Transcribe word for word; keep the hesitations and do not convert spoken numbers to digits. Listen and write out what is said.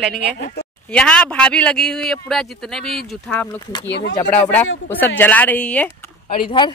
Planning है। यहाँ भाभी लगी हुई है पूरा, जितने भी जूठा हम लोग किए थे जबड़ा उबड़ा वो सब जला रही है। और इधर।